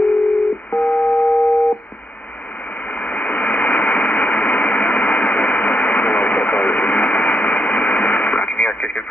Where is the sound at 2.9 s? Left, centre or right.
Left.